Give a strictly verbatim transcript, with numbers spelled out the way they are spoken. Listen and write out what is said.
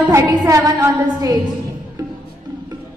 Thirty-seven on the stage.